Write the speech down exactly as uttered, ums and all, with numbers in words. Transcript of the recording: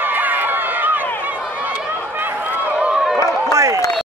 Well played.